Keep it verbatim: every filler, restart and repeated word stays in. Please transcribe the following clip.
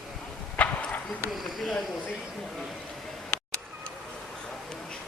Gitmiyorsa bir ayda olsa gitmiyor.